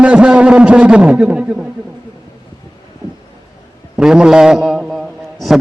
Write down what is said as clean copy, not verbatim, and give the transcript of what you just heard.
സ്നേഹപൂർവ്വം ക്ഷണിക്കുന്നു. പ്രിയമുള്ള.